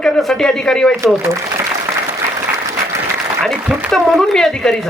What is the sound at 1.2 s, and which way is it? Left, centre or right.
Applause, right.